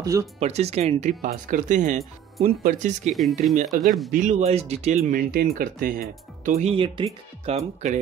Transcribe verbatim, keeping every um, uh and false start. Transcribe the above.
जो परचेज का एंट्री पास करते हैं उन परचेज के एंट्री में अगर bill wise detail maintain करते हैं तो ही ये ट्रिक काम करेगा।